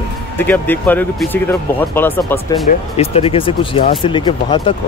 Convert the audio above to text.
देखिए आप देख पा रहे हो कि पीछे की तरफ बहुत बड़ा सा बस स्टैंड है, इस तरीके से कुछ यहाँ से लेके वहाँ तक।